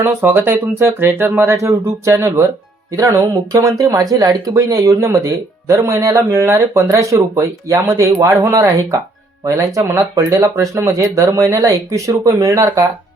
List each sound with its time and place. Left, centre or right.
0.0 s speech: right